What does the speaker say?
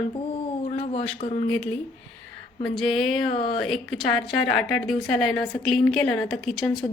पूर्ण वॉश करून घेतली. म्हणजे एक 4-4, 8-8 दिवसाला आहे ना असं क्लीन केलं ना तर किचनसुद्धा.